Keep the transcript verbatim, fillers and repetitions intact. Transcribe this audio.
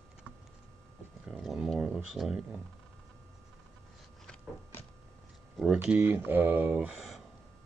Got one more, it looks like. Rookie of